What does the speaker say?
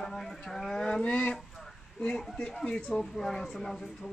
Gacchāmi. Itipi so bhagavā arahaṃ sammāsambuddho.